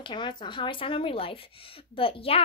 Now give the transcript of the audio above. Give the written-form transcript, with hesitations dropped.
Camera, it's not how I sound in real life. But yeah.